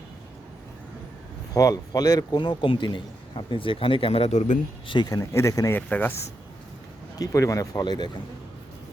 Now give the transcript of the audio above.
ফলের কোনো কমতি নেই। আপনি যেখানে ক্যামেরা ধরবেন সেইখানে। এই দেখেন এই একটা গাছ, কি পরিমাণে ফল, এই দেখেন।